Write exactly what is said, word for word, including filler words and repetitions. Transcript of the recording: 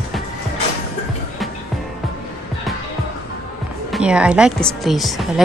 Yeah, I like this place. I like